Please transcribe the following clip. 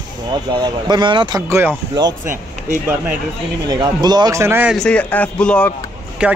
बहुत ज़्यादा बड़ा। भाई मैं ना थक गया। ब्लॉक्स हैं, एक बार में एड्रेस भी नहीं मिलेगा। ब्लॉक्स है ना, जैसे एफ ब्लॉक क्या।